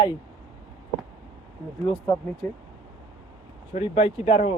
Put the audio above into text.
দুই ওস্তাদ নিচে। শরীফ ভাই কি দারো?